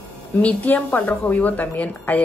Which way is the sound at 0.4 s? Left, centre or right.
Left.